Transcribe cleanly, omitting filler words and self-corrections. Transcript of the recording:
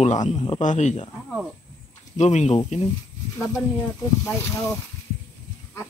Bulan berapa hari je? Oh. 2 minggu kini. Laban dia terus baik ngau.